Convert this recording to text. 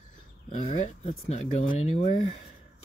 All right, that's not going anywhere.